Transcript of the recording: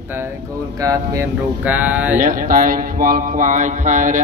តែកូនកើតមានរូបកាយ អ្នកតែងខ្វល់ខ្វាយថែរ